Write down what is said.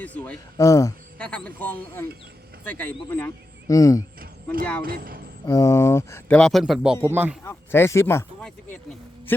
สวย เออ ถ้าทำเป็นคลองไส้ไก่บ่เป็นหยัง มันยาวดิ เออ แต่ว่าเพิ่นผัดบอกผมมา เอา ใช้ 10 มา ผมให้ 11 นี่